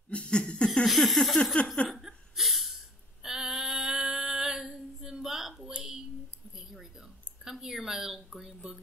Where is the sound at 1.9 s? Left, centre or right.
Centre.